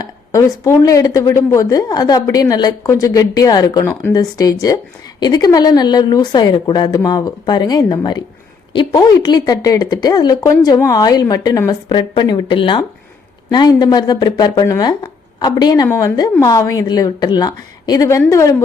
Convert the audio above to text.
ஒரு ஸ்பூனில் எடுத்து விடும்போது அது அப்படியே நல்லா கொஞ்சம் கெட்டியாக இருக்கணும் இந்த ஸ்டேஜ். இதுக்கு மேலே நல்லா லூஸ் ஆயிடக்கூடாது மாவு. பாருங்கள் இந்த மாதிரி. இப்போது இட்லி தட்டை எடுத்துட்டு அதில் கொஞ்சமாக ஆயில் மட்டும் நம்ம ஸ்ப்ரெட் பண்ணி விட்டுடலாம். நான் இந்த மாதிரி தான் ப்ரிப்பேர் பண்ணுவேன். அப்படியே நம்ம வந்து மாவையும் இதில் விட்டுடலாம். இது வெந்து வரும்போது.